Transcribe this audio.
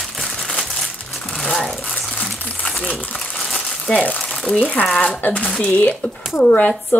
All right, let's see. So we have the pretzel.